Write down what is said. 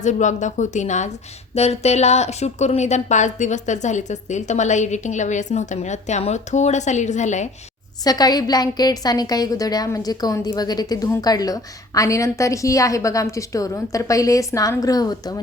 जो ब्लॉग दाखवते ना आज, तर त्याला शूट करून निदान 5 दिवस तर झालेच असतील. तर मला एडिटिंगला वेळच नव्हता मिळत, त्यामुळं थोडासा लेट झाला आहे. सकाळी ब्लँकेट्स आणि काही गुदड्या म्हणजे कौंदी वगैरे ते धुवून काढलं आणि नंतर ही आहे बघा आमची स्टोरूम. तर पहिले स्नानगृह होतं.